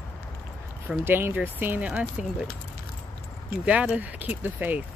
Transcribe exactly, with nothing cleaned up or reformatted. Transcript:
From danger seen and unseen, but you gotta keep the faith.